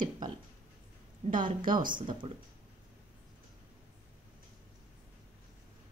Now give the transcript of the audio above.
తిప్పాలి, డార్క్గా వస్తుంది అప్పుడు.